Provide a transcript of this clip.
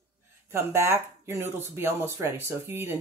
Come back, your noodles will be almost ready. So if you eat in